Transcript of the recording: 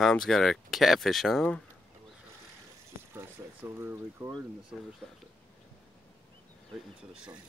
Tom's got a catfish on. Just press that silver record and the silver stops it. Right into the sun.